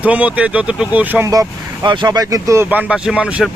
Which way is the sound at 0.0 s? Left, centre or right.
Centre.